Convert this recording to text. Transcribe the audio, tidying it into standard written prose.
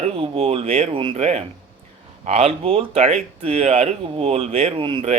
அருகுபோல் வேரூன்ற, ஆள்போல் தழைத்து அருகுபோல் வேரூன்ற.